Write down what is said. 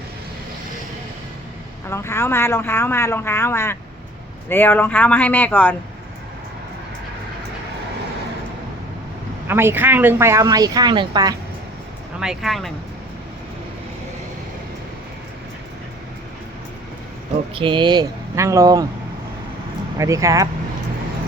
เอารองเท้ามารองเท้ามารองเท้ามา เร็วรองเท้ามาให้แม่ก่อน เอามาอีกข้างหนึ่งไปเอามาอีกข้างหนึ่งไป เอามาอีกข้างหนึ่ง โอเค นั่งลง สวัสดีครับ